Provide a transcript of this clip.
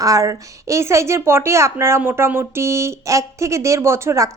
আর এই সাইজের পটে আপনারা মোটামুটি 1 থেকে 1.5 বছর রাখতে।